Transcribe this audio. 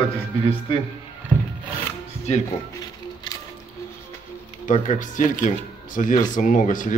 Из бересты стельку, так как в стельке содержится много серебра.